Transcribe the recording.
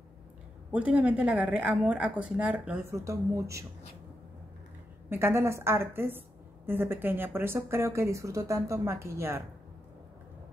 Últimamente le agarré amor a cocinar, lo disfruto mucho. Me encantan las artes desde pequeña, por eso creo que disfruto tanto maquillar.